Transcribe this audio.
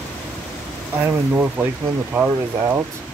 I am in North Lakeland. The power is out.